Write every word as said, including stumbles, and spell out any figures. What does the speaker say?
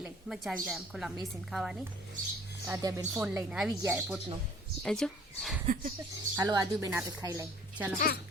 મજા આવી જાય આમ ખુલ્લામાં બેસીને ખાવાની. આદ્યાબેન ફોન લઈને આવી ગયા એ પોતનો. હજો હાલો આદુબેન, આપે ખાઈ લઈ, ચલો.